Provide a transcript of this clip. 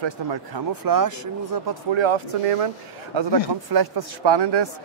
Vielleicht einmal Camouflage in unser Portfolio aufzunehmen. Also da kommt vielleicht was Spannendes.